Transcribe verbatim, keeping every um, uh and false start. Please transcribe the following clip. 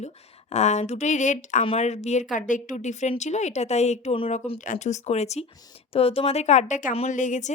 দুটোই রেড। আমার বিয়ের কার্ডটা একটু ডিফারেন্ট ছিল, এটা তাই একটু অন্যরকম চুজ করেছি। তো তোমাদের কার্ডটা কেমন লেগেছে?